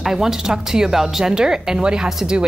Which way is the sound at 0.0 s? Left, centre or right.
Centre.